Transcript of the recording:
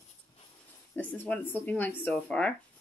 This is what it's looking like so far.